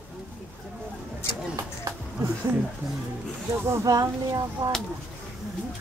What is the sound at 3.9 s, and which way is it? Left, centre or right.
Speech, right.